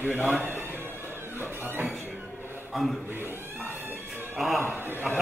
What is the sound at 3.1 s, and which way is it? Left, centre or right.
Speech, right.